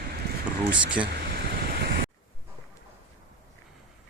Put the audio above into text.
Руське.